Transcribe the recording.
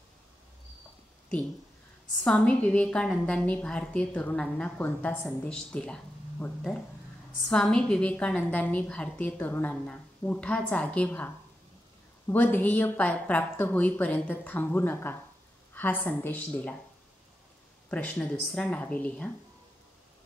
3. स्वामी विवेकानंदांनी भारतीय तरुणांना कोणता संदेश दिला? उत्तर, स्वामी विवेकानंदांनी भारतीय तरुणांना उठा, जागे व्हा व ध्येय प्राप्त होईपर्यंत थांबू नका हा संदेश दिला. प्रश्न दुसरा, नावे लिहा.